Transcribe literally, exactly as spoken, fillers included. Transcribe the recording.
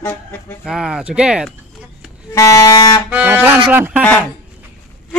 Nah, joget. Pelan-pelan, pelan-pelan.